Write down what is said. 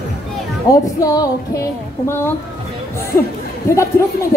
없어. 오케이. 고마워. 대답 들었으면.